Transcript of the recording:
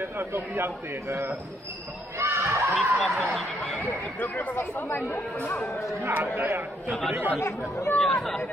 Komen die adopteren. Die verwacht nog niet meer. Ja, nou ja. Ja.